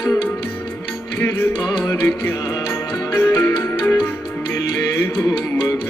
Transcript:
फिर और क्या है, मिले हो मगर।